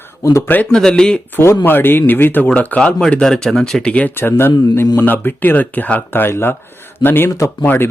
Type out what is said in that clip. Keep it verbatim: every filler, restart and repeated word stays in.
ಒಂದು ಪ್ರಯತ್ನದಲ್ಲಿ ಫೋನ್ ಮಾಡಿ ನಿವೇದಿತಾ ಗೌಡ ಕಾಲ್ ಮಾಡಿದ್ದಾರೆ ಚಂದನ್ ಶೆಟ್ಟಿಗೆ. ಚಂದನ್, ನಿಮ್ಮನ್ನ ಬಿಟ್ಟಿರೋಕ್ಕೆ ಆಗ್ತಾ ಇಲ್ಲ, ನಾನೇನು ತಪ್ಪು ಮಾಡಿಲ್ಲ.